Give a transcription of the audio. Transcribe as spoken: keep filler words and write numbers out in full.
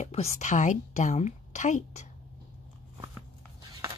It was tied down tight.